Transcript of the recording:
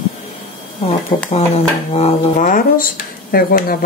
Από πάνω να βάλω βάρος. Εγώ να